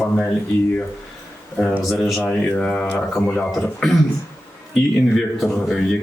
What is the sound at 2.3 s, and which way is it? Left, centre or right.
Speech, centre.